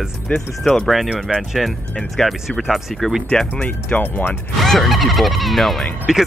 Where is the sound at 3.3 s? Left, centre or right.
Centre.